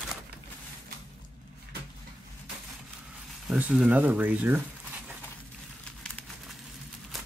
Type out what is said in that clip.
This is another razor.